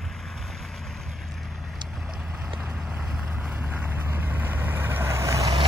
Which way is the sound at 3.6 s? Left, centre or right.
Right.